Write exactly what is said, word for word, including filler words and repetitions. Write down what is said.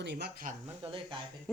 นี้มาขันมันก็เลยกลายเป็น